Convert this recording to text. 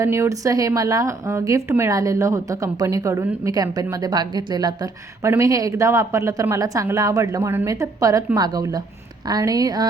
न्यूडचं हे मला गिफ्ट मिळालेलं होतं कंपनीकडून, मी कॅम्पेनमध्ये भाग घेतलेला तर. पण मी हे एकदा वापरलं तर मला चांगलं आवडलं म्हणून मी ते परत मागवलं. आणि.